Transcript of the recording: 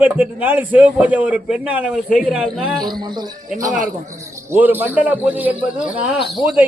28 நாள் சிவ பூஜை ஒரு பெண்ணானவர் செய்கிறாள்னா என்னவா இருக்கும்? ஒரு மண்டல பூஜை என்பது பூஜை.